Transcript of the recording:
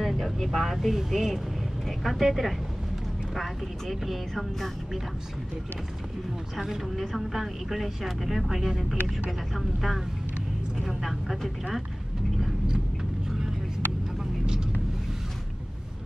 여기 마드리드의 catedral, 마드리드의 대성당입니다. 네, 작은 동네 성당 iglesia들을 관리하는 대주교좌 성당, 대성당 catedral입니다. 중요해요. 지금 가방.